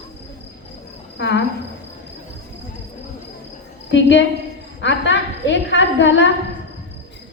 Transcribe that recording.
हा, ठीक आहे. आता एक हात झाला.